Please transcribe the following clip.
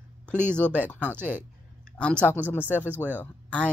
Please do a background check. I'm talking to myself as well. I